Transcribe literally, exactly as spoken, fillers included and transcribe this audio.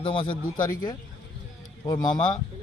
মাসের দু তারিখে ওর মামা।